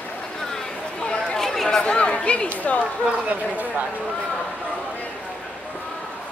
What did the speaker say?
Chi hai visto? Chi hai visto?